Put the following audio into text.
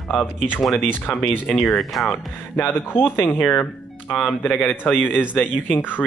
of each one of these companies in your account. Now, the cool thing here that I got to tell you is that you can